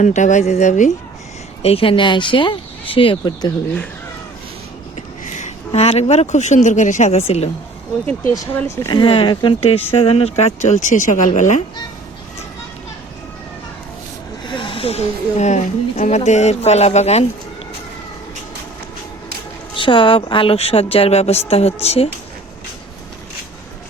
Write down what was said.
ঘন্টা বাজে যাবে, এইখানে এসে শুয়ে পড়তে হবে। আরেকবারও খুব সুন্দর করে সাজাছিল। হ্যাঁ, এখন টেস্ট সাজানোর কাজ চলছে সকালবেলা। হ্যাঁ, আমাদের কলা বাগান সব আলোকসজ্জার ব্যবস্থা হচ্ছে।